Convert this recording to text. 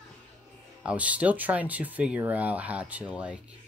I was still trying to figure out how to, like,